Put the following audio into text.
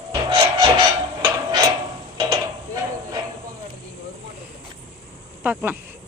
பார்க்கலாம்.